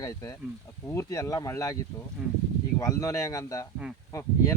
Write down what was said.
ಐತೆ. ಪೂರ್ತಿ ಎಲ್ಲ ಮಳ್ಳಾಗಿತ್ತು. ಈಗ ಹೊಲ್ದೋನೆ ಹಂಗಂದ. ಏನ್.